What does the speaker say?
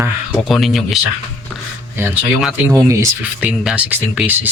Kukunin yung isa. Ayan. So yung ating homie is 15, 16 pieces.